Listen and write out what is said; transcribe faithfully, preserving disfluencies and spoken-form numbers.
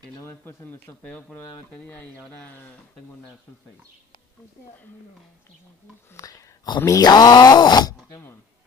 Que luego después se me estropeó por la batería y ahora tengo una Surface. ¡Hijo mío! Pokémon.